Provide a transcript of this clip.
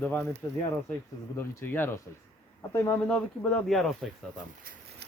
Budowany przez Jaroszex, przez budowniczy Jaroszex. A tutaj mamy nowy kibel od Jaroszexa tam.